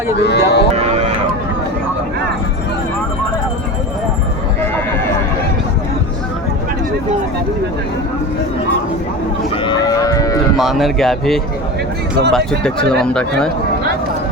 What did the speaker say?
মানের গাভী এবং বাছুর দেখছিলাম আমরা এখানে।